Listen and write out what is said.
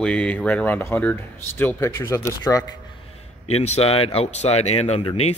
Right around 100 still pictures of this truck, inside, outside, and underneath.